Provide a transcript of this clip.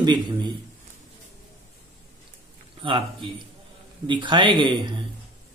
विधि में आपके दिखाए गए हैं।